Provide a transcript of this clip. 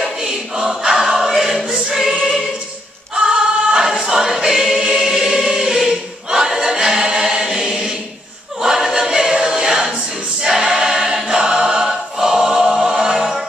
People out in the street. I just wanna be one of the many, one of the millions who stand up for.